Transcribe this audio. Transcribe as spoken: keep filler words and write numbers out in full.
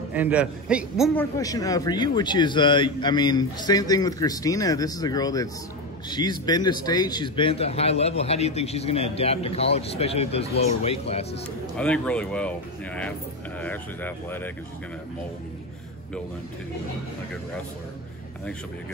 And uh, hey, one more question uh, for you, which is, uh, I mean, same thing with Christina. This is a girl that's, she's been to state, she's been at the high level. How do you think she's gonna adapt to college, especially at those lower weight classes? I think really well. You know, uh, Ashley's athletic, and she's gonna mold and build into a good wrestler. I think she'll be a good